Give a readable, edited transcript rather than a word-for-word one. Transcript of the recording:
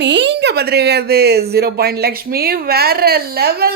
நீங்கள் பார்த்துருக்கிறது 0 பாயிண்ட் லக்ஷ்மி. வேற லெவல்.